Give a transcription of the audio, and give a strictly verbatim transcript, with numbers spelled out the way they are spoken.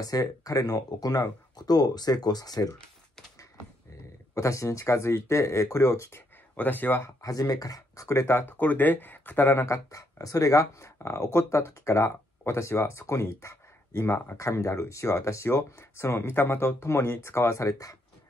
せ、彼の行うことを成功させる。私に近づいてこれを聞け。私は初めから隠れたところで語らなかった。それが起こった時から私はそこにいた。今、神である主は私をその御霊と共に使わされた。